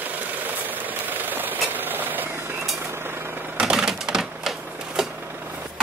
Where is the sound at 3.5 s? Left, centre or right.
Centre.